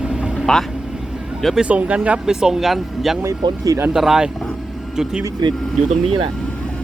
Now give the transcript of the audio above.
ไปะ เดี๋ยวไปส่งกันครับ ไปส่งกันยังไม่พ้นขีดอันตราย จุดที่วิกฤตอยู่ตรงนี้แหละ